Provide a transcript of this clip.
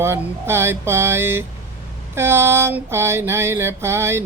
อนภายไป ทั้งภายในและภาย